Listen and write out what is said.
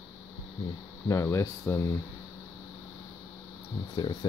No less than, if they're